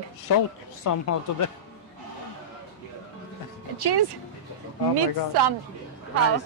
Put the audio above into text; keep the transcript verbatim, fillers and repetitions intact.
Show somehow to the Cheese meets Oh my God. Somehow.